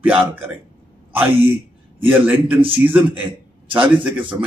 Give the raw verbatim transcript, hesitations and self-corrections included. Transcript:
प्यार करें। आइए, यह लेंटन सीजन है, चालीसे के समय।